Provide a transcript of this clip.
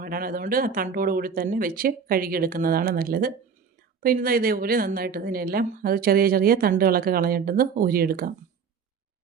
പാടാണ്. അതുകൊണ്ട് തണ്ടോട് കൂടി തന്നെ വെച്ച് കഴുകിയെടുക്കുന്നതാണ് നല്ലത്. അപ്പോൾ ഇനി ഇതേപോലെ നന്നായിട്ട് ഇതിനെല്ലാം അത് ചെറിയ ചെറിയ തണ്ടുകളൊക്കെ കളഞ്ഞിട്ടത് ഊരിയെടുക്കാം.